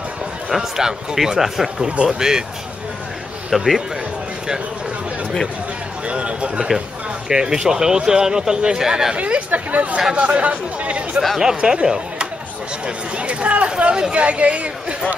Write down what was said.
סתם, קובות. פיצה, קובות. ביט. תביט? כן. לא מכיר. לא מכיר. כן, מישהו אחר רוצה לענות על זה? כן, יאללה. הכי משתכנז שלך בעולם. לא, בסדר. אנחנו לא מתגעגעים.